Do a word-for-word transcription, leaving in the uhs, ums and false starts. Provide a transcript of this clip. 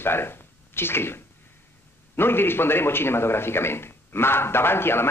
Fare, ci scriva. Noi vi risponderemo cinematograficamente, ma davanti alla